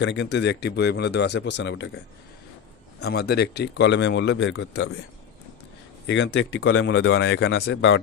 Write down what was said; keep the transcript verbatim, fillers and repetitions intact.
এখানে কিন্তু যে একটি বইয়ের মূল্য দেওয়া আছে পঁচানব্বই টাকা। আমাদের একটি কলমের মূল্য বের করতে হবে। এখান থেকে একটি কলমের মূল্য দেওয়া নাই, এখানে আছে বারো।